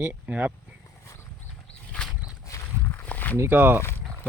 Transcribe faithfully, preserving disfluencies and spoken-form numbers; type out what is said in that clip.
นี่นะครับ อันนี้ก็